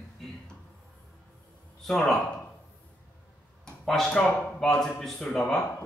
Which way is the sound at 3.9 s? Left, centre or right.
Centre.